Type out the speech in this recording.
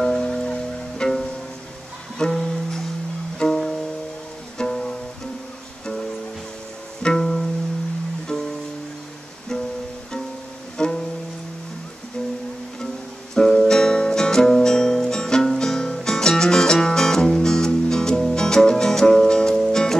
(no speech)